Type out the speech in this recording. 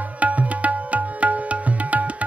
(no speech)